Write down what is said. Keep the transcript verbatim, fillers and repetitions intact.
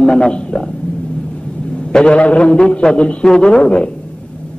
Nostra e della grandezza del suo dolore.